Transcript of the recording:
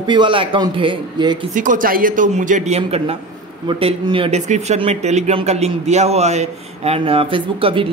वाला अकाउंट है ये, किसी को चाहिए तो मुझे डीएम करना, वो डिस्क्रिप्शन में टेलीग्राम का लिंक दिया हुआ है एंड फेसबुक का भी।